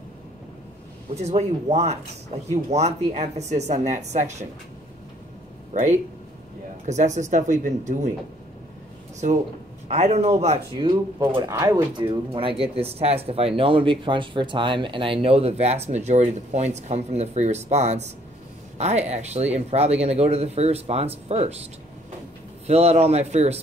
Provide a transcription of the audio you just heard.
Which is what you want. Like, you want the emphasis on that section, right? Yeah. Because that's the stuff we've been doing. So I don't know about you, but what I would do when I get this test, if I know I'm going to be crunched for time and I know the vast majority of the points come from the free response, I actually am probably going to go to the free response first. Fill out all my free response.